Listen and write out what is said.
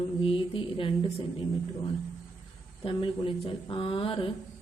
വീതി 2 സെൻറ്റിമീറ്ററുമാണ്. തമ്മിൽ ഗുണിച്ചാൽ 6.